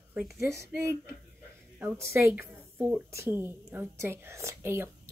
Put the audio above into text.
Like this big, I would say 14. I would say a.